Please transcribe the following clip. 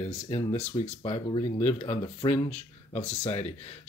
Is in this week's Bible reading, lived on the fringe of society.